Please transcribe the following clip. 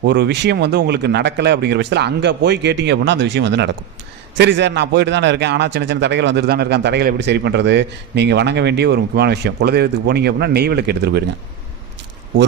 ஒரு விஷயம் வந்து உங்களுக்கு நடக்கலை அப்படிங்கிற பட்சத்தில் அங்கே போய் கேட்டிங்க அப்படின்னா அந்த விஷயம் வந்து நடக்கும். சரி சார், நான் போயிட்டு தானே இருக்கேன், ஆனால் சின்ன சின்ன தடைகள் வந்துட்டு தானே இருக்கேன், அந்த தடைகளை எப்படி சரி பண்ணுறது? நீங்கள் வணங்க வேண்டிய ஒரு முக்கியமான விஷயம், குலதெய்வத்துக்கு போனீங்க அப்படின்னா நெய் விளக்கு எடுத்துகிட்டு போயிருங்க. ஒரு